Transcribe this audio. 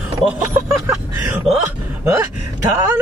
楽。